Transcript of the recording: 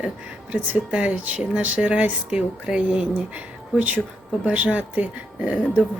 Процвітаючій нашій райській Україні. Хочу побажати.